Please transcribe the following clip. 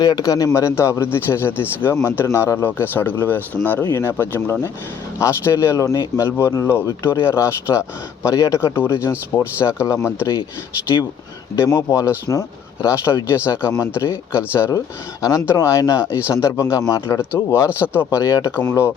పర్యాటకాన్ని మరింత అభివృద్ధి చేసే దిశగా మంత్రి నారా లోకేష్ అడుగులు వేస్తున్నారు. ఈ నేపథ్యంలోనే ఆస్ట్రేలియాలోని మెల్బోర్న్లో విక్టోరియా రాష్ట్ర పర్యాటక, టూరిజం, స్పోర్ట్స్ శాఖల మంత్రి స్టీవ్ డెమోపాలస్ను రాష్ట్ర విద్యాశాఖ మంత్రి కలిశారు. అనంతరం ఆయన ఈ సందర్భంగా మాట్లాడుతూ వారసత్వ పర్యాటకంలో